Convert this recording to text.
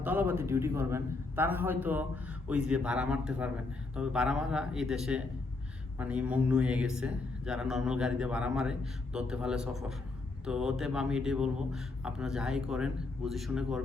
তলাবাতে duty করবেন তারা হয়তো ওই যে ভাড়া মারতে পারবেন, তবে ভাড়া মারা এই দেশে মানে মগ্ন হয়ে গেছে। যারা নর্মাল গাড়িতে ভাড়া মারে ধরতে পারলে সফর। তো অতএব আমি এটাই বলবো, আপনারা যাই করেন বুঝে শুনে করবেন।